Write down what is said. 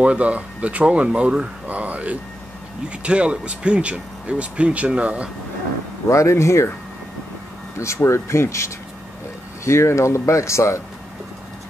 The trolling motor, you could tell it was pinching. It was pinching right in here. That's where it pinched. Here and on the back side.